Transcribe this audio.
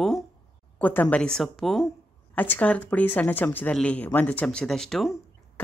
ಕೊತ್ತಂಬರಿ ಸೊಪ್ಪು, ಅಚ್ಕಾರದ ಪುಡಿ ಸಣ್ಣ ಚಮಚದಲ್ಲಿ 1 ಚಮಚದಷ್ಟು.